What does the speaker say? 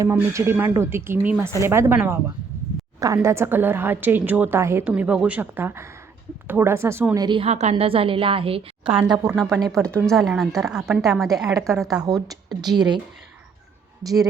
मम्मीची डिमांड होती की मी मसाले भात बनवावा. कांद्याचा कलर हा चेंज होत आहे, तुम्ही बघू शकता. थोडासा सोनेरी हा कांदा झालेला आहे. कांदा पूर्णपणे परतून झाल्यानंतर आपण त्यामध्ये ॲड करत आहोत जिरे. जिरे.